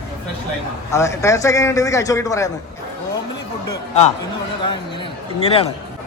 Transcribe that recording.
Fresh ലൈമാണ്. അതെ, taste ഒക്കെ എങ്ങനെയുണ്ട്? ഇത് കഴിച്ചു നോക്കിയിട്ട് പറയാന്ന്. ഹോംലി ഫുഡ് എന്ന് പറഞ്ഞാൽ ഇങ്ങനെയാണ്. ഇങ്ങനെയാണ്.